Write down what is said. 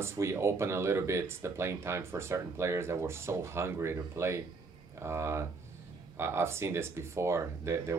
We open a little bit the playing time for certain players that were so hungry to play. I've seen this before. They